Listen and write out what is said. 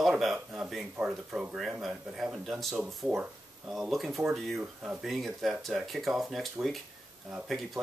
Thought about being part of the program, but haven't done so before. Looking forward to you being at that kickoff next week. Peggy.